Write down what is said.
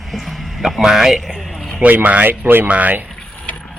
ดอกไม้ กล้วยไม้ กล้วยไม้